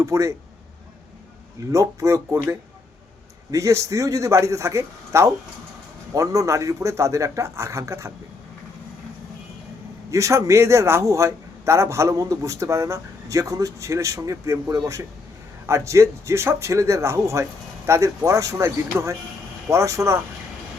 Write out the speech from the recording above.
উপরে লোভ প্রয়োগ করবে। নিজের স্ত্রীও যদি বাড়িতে থাকে তাও অন্য নারীর উপরে তাদের একটা আকাঙ্ক্ষা থাকবে। যেসব মেয়েদের রাহু হয় তারা ভালো মন্দ বুঝতে পারে না, যে কোনো ছেলের সঙ্গে প্রেম করে বসে। আর যেসব ছেলেদের রাহু হয় তাদের পড়াশোনায় বিঘ্ন হয়, পড়াশোনা।